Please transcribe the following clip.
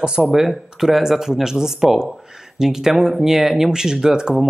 Osoby, które zatrudniasz do zespołu. Dzięki temu nie musisz ich dodatkowo